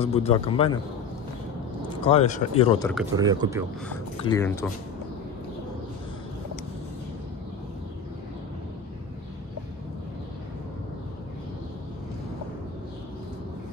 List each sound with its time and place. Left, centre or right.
0.0 s a man's voice: centre
1.8 s speech: centre
2.9 s speech: centre
4.2 s a man's voice: centre